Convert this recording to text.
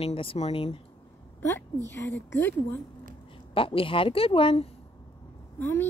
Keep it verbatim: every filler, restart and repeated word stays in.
This morning. But we had a good one. But we had a good one. Mommy.